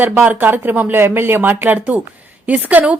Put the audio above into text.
దర్బార్ కార్యక్రమంలో ఎమ్మెల్యే మాట్లాడుతూ ఇసుకను